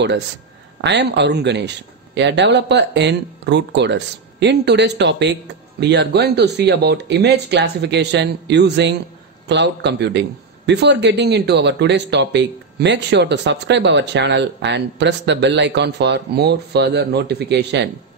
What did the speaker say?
Coders. I am Arun Ganesh, a developer in Rootcoders. In today's topic, we are going to see about image classification using cloud computing. Before getting into our today's topic, make sure to subscribe our channel and press the bell icon for more further notification.